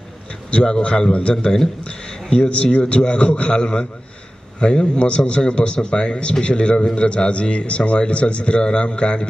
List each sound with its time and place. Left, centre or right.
0.5 s a man's voice: left